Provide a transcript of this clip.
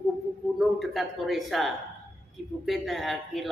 Kubu gunung dekat Koresa, di bukit.